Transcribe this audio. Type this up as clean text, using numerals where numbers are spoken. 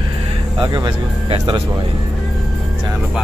Oke bosku, gas terus pokoknya. Jangan lupa.